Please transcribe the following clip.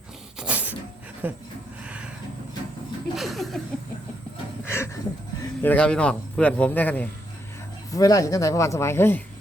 นี่นะครับพี่น้องเพื่อนผมเนี่ยครับนี่ เวลาเห็นจังไหนประมาณสมัยเฮ้ย